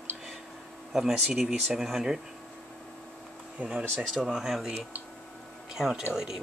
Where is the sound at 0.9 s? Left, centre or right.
Centre.